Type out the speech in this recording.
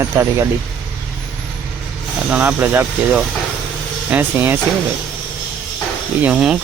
નથી થતી ગાડી. કારણ આપણે જ આપીએ જો 80 80 હવે બીજું હું.